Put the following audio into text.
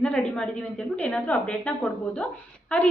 Ready ಮಾಡಿದ್ದೀವಿ ಅಂತ ಹೇಳ್ಬಿಟ್ಟು ಏನಾದರೂ ಅಪ್ಡೇಟ್ನ ಕೊಡ್ಬೋದು. ಆ.